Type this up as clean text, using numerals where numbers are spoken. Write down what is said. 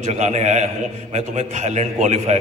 जगाने आया हूं, मैं तुम्हें थाईलैंड क्वालिफाई।